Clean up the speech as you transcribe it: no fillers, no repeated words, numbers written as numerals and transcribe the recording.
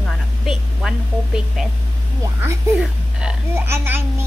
On a big, one whole big bed. Yeah. And I